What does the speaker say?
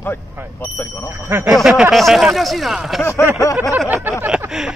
はい、バッタリかな。白々しいな。